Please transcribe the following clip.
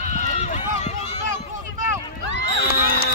Close him out, close him out.